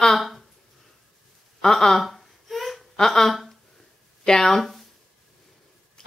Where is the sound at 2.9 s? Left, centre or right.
Centre.